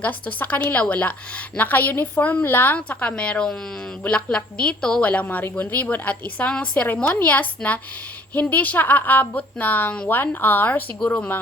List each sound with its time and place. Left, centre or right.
0.0 s a woman's voice: left